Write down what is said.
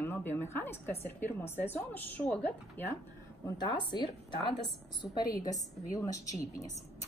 No Biomechanics, kas ir pirmo sezonu šogad, ja? Un tās ir tādas superīgas vilnas čībiņas.